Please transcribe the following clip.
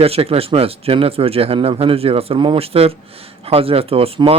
Gerçekleşmez. Cennet ve cehennem henüz yaratılmamıştır. Hazreti Osman.